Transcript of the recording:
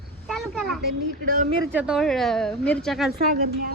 चालू करा. त्यांनी इकडं मिरच्या काल सागरने.